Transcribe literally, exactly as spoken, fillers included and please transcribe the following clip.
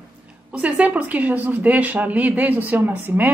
Os exemplos que Jesus deixa ali desde o seu nascimento.